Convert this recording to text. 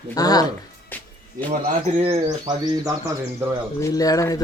ఏమో రాత్రి 10 దాటుతుంది నిద్ర. వీళ్ళు ఏడ.